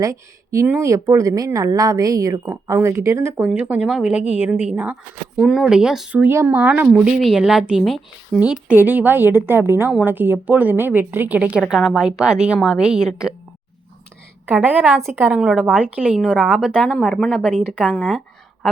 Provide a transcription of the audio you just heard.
இன்னும் எப்பொழுதுமே நல்லாவே இருக்கும். அவங்கக்கிட்டேருந்து கொஞ்சம் கொஞ்சமாக விலகி இருந்தீங்கன்னா, உன்னுடைய சுயமான முடிவு எல்லாத்தையுமே நீ தெளிவாக எடுத்த அப்படின்னா உனக்கு எப்பொழுதுமே வெற்றி கிடைக்கிறதுக்கான வாய்ப்பு அதிகமாகவே இருக்குது. கடக ராசிக்காரங்களோட வாழ்க்கையில் இன்னொரு ஆபத்தான மர்ம நபர் இருக்காங்க.